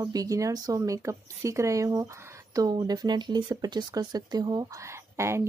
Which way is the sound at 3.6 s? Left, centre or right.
Right.